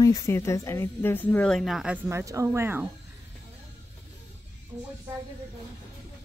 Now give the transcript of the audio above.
Let me see if there's any. There's really not as much. Oh, wow.